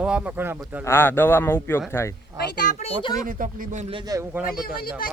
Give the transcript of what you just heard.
દવામાં ઘણા બધા. હા, દવામાં ઉપયોગ થાય. પથરીની તકલીફ એમ લઈ જાય, હું ઘણા બધા.